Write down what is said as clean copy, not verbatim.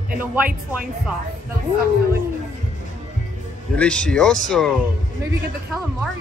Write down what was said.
And a white wine sauce. That looks so delicious. Delicioso. Maybe get the calamari.